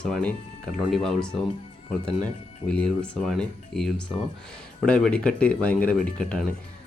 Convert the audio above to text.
ഉത്സവമാണ്. കടലുണ്ടി വാവുത്സവം പോലെ തന്നെ വലിയൊരു ഉത്സവമാണ് ഈ ഉത്സവം. ഇവിടെ വെടിക്കെട്ട് ഭയങ്കര വെടിക്കെട്ടാണ്.